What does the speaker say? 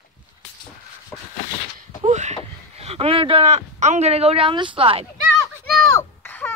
I'm gonna go down this slide. No, no.